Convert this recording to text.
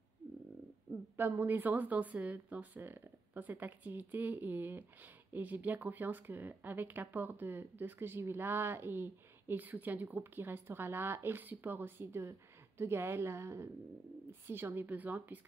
mon aisance dans cette activité et j'ai bien confiance qu'avec l'apport de ce que j'ai eu là et le soutien du groupe qui restera là et le support aussi de Gaëlle si j'en ai besoin, puisque